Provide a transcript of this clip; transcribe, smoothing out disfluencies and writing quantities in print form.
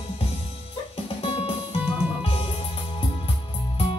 (no speech)